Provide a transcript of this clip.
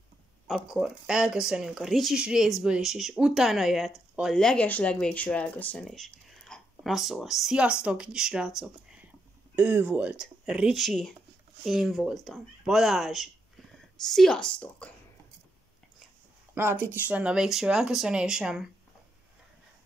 Akkor elköszönünk a Ricsis részből is, és utána jöhet a leges legvégső elköszönés. Na szóval, sziasztok, srácok! Ő volt Ricsi, én voltam Balázs. Sziasztok! Na hát itt is lenne a végső elköszönésem.